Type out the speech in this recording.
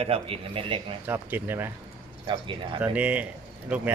ชอบกินเม็ดเล็กไหม ชอบกินใช่ไหม ชอบกินอาหาร ตอนนี้ลูกแมว